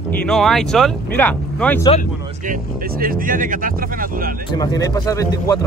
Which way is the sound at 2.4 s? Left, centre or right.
Right.